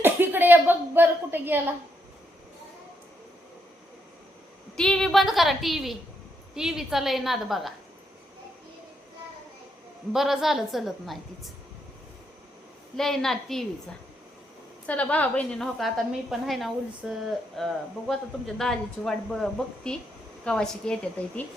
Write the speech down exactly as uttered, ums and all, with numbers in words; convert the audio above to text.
इकडे ये, बघ बर कुठे गेला. टीव्ही बंद करा, टीव्ही. टीव्हीचा लय नाद बघा. बरं झालं चलत नाही तीच, लय नाद टीव्हीचा. चला भावा बहिणीनं, हो का, आता मी पण आहे ना उलस बघू आता तुमच्या दाजीची वाट ब बघती कवाशी येते ती.